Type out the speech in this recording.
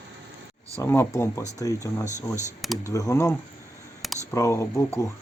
Сама помпа стоїть у нас ось під двигуном з правого боку.